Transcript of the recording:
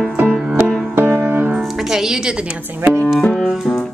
Okay, you did the dancing. Ready?